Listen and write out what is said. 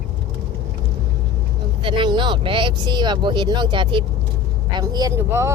แต่นั่งนอกแล้ว FC ว่าบ่เห็นน้องจาทิตไปโรงเรียนอยู่บ่.